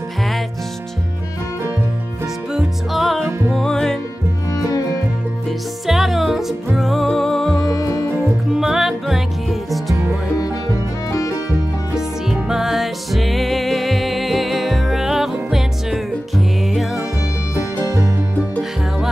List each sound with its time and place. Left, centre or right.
2.5 s music: centre
5.9 s music: centre
7.6 s music: left
8.5 s music: centre
11.1 s music: left
11.9 s music: centre